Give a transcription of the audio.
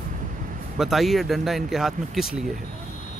बताइए डंडा इनके हाथ में किस लिए है?